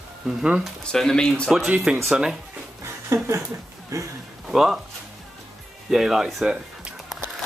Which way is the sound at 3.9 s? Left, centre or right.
Right.